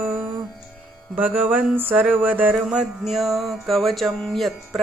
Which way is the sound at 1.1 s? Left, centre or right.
Right.